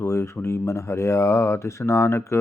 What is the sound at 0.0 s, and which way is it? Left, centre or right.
Speech, left.